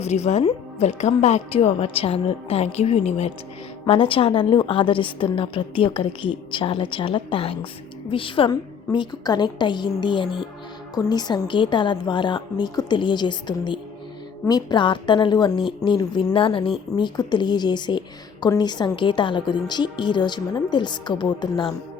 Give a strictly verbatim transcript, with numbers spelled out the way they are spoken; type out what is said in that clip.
Everyone, welcome back to our channel Thank You Universe. మన ఛానల్ను ఆదరిస్తున్న ప్రతి ఒక్కరికి చాలా చాలా thanks. విశ్వం మీకు కనెక్ట్ అయ్యింది అని కొన్ని సంకేతాల ద్వారా మీకు తెలియజేస్తుంది. మీ ప్రార్థనలు అన్నీ నేను విన్నానని మీకు తెలియజేసే కొన్ని సంకేతాల గురించి ఈరోజు మనం తెలుసుకోబోతున్నాం.